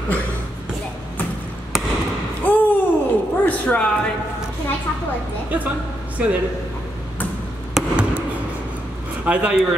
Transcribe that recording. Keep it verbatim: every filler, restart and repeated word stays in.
Get it. Ooh, first try. Can I tap it like this? Yeah, it's fine. Just gonna hit it. I thought you were